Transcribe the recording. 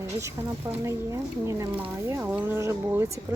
Книжечка, напевне, є. Ні, немає, але вони вже були ці.